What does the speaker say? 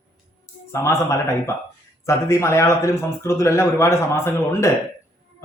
സമാസം പല ടൈപ്പാണ്. സത്യത്തിൽ മലയാളത്തിലും സംസ്കൃതത്തിലെല്ലാം ഒരുപാട് സമാസങ്ങളുണ്ട്.